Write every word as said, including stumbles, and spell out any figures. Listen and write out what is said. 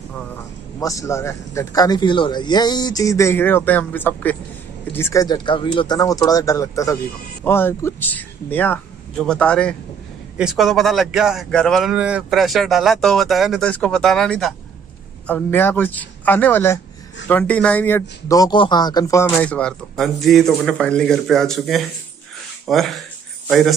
हाँ मस्त ला रहा है, झटका नहीं फील हो रहा है। यही चीज़ देख रहे होते हैं हम भी सबके, जिसका झटका फील होता है ना वो थोड़ा सा डर लगता है सभी को। और कुछ नया जो बता रहे हैं, इसको तो पता लग गया, घर वालों ने प्रेशर डाला तो बताया, नहीं तो इसको बताना नहीं था। अब नया कुछ आने वाला है ट्वेंटी नाइन या दो को, हाँ कंफर्म है इस बार तो। हाँ जी, तो अपने फाइनली घर पे आ चुके हैं और भाई।